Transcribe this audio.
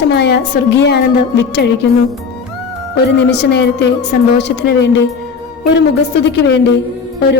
സ്വർഗീയ ആനന്ദം വിറ്റഴിക്കുന്നു. ഒരു നിമിഷ നേരത്തെ സന്തോഷത്തിന് വേണ്ടി, ഒരു മുഖസ്തുതിക്ക് വേണ്ടി, ഒരു